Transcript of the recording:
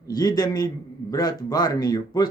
Їде мій брат в армію.